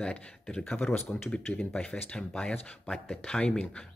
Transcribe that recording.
That the recovery was going to be driven by first-time buyers, but the timing